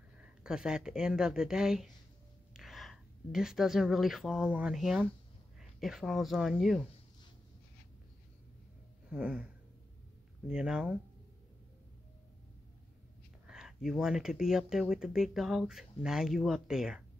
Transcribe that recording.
Because at the end of the day, this doesn't really fall on him. It falls on you. You know? You wanted to be up there with the big dogs? Now you up there.